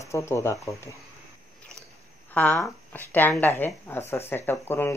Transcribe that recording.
असतो तो दाखवते. हा स्टँड आहे, असं सेटअप करून.